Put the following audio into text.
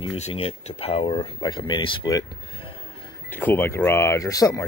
Using it to power like a mini split to cool my garage or something like